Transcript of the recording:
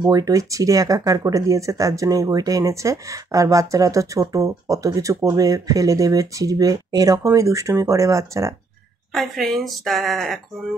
বই টই ছিঁড়ে একাকার করে দিয়েছে, তার জন্য এই বইটা এনেছে। আর বাচ্চারা তো ছোট, কত কিছু করবে, ফেলে দেবে, ছিঁড়বে, এরকমই দুষ্টুমি করে বাচ্চারা। হাই ফ্রেন্ডস, তা এখন